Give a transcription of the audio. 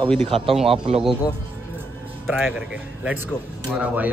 अभी दिखाता हूँ आप लोगों को ट्राई करके, let's go. हमारा भाई।